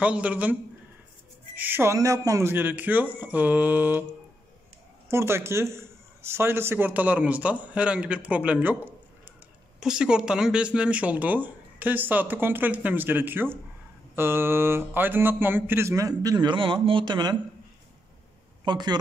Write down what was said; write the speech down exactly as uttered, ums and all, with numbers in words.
Kaldırdım. Şu an ne yapmamız gerekiyor? Ee, buradaki sayılı sigortalarımızda herhangi bir problem yok. Bu sigortanın beslemiş olduğu tesisatı kontrol etmemiz gerekiyor. Ee, aydınlatma mı priz mi bilmiyorum ama muhtemelen bakıyorum.